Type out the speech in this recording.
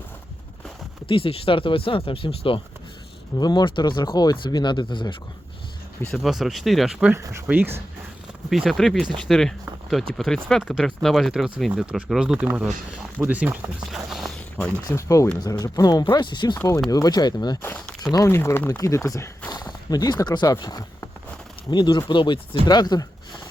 Тисяч стартова ціна, там 7100. Ви можете розраховувати собі на ДТЗ-шку. 5244 HP, HPX, 53, 54, то типу 35, на базі трьох циліндрів трошки, роздутий мотор, буде 7400. Ой, ні, 7,5 зараз вже по новому прайсі 7,5. Вибачайте мене, шановні виробники ДТЗ. Ну, дійсно красавчики. Мені дуже подобається цей трактор.